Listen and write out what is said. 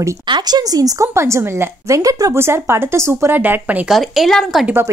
Action சீன்ஸ்க்கும் பஞ்சம் இல்ல. Venkat Prabhu sir படத்தை சூப்பரா டைரக்ட் பண்ணிருக்காரு. எல்லாரும் கண்டிப்பா போய்.